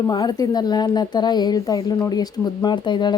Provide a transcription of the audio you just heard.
ಮಾಡ್ತೀನಲ್ಲ ಅನ್ನೋ ಥರ ಹೇಳ್ತಾ ಇದ್ಲು. ನೋಡಿ ಎಷ್ಟು ಮುದ್ದು ಮಾಡ್ತಾ ಇದ್ದಾಳೆ.